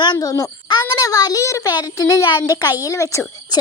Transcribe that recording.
തോന്നുന്നു. അങ്ങനെ വലിയൊരു പാരറ്റിനെ ഞാൻ എന്റെ കയ്യിൽ വെച്ചു.